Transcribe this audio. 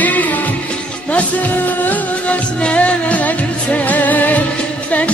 Nasıl özlerse ben.